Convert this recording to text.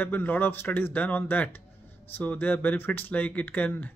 There have been a lot of studies done on that. So there are benefits like it can